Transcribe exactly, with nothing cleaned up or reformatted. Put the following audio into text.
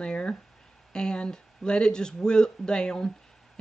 There and let it just wilt down.